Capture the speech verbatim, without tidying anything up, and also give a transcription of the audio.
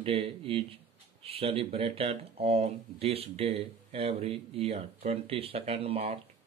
Day is celebrated on this day every year, twenty-second March.